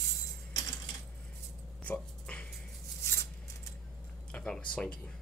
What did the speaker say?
Fuck. I found my slinky.